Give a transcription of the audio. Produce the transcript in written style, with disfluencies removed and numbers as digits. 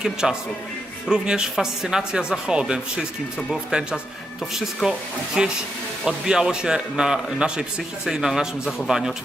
Czasu. Również fascynacja Zachodem, wszystkim, co było w ten czas, to wszystko gdzieś odbijało się na naszej psychice i na naszym zachowaniu.